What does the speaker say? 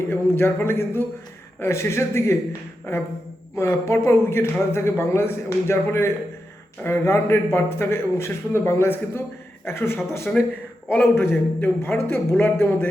এবং যার ফলে কিন্তু শেষের দিকে পরপর উইকেট হারাতে থাকে বাংলাদেশ এবং যার ফলে রান রেট বাড়তে থাকে এবং শেষ পর্যন্ত বাংলাদেশ কিন্তু 127 রানে অল আউট হয়ে যায়। এবং ভারতীয় বোলারদের মধ্যে।